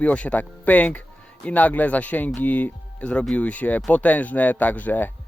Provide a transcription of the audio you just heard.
Się tak pęk i nagle zasięgi zrobiły się potężne, także.